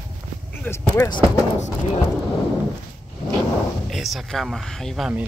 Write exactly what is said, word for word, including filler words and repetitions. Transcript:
Después, cómo queda esa cama. Ahí va, miren.